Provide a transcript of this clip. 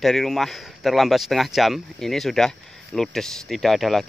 Dari rumah terlambat setengah jam, ini sudah ludes, tidak ada lagi.